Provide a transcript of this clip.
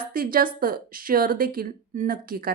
जास्तीत जास्त शेअर देखील नक्की करा.